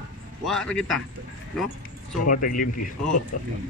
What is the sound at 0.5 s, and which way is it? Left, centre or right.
Speech, centre.